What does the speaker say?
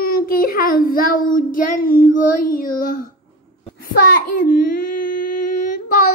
Zaujan ghairah fa in.